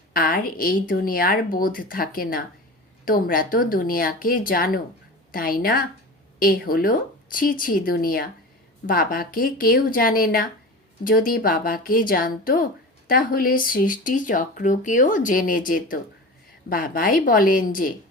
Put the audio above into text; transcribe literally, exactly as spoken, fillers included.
আর এই দুনিয়ার বোধ থাকে না। তোমরা তো দুনিয়াকে জানো, তাই না? এ হলো ছি ছি দুনিয়া। বাবাকে কেউ জানে না। যদি বাবাকে জানতো তাহলে সৃষ্টি চক্রকেও জেনে যেত। বাবাই বলেন যে।